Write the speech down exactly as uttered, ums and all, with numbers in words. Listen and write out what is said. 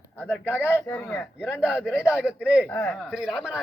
அதற்காக சரிங்க. இரண்டாவது திரேதாயுகத்திலே ஆ. ஸ்ரீ ராமனா.